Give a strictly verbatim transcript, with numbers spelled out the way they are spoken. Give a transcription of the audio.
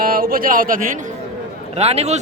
উপজেলা আওতাধীন রানীগঞ্জ।